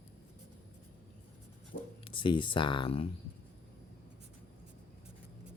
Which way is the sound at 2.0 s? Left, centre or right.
Left.